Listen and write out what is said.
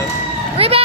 Rebound!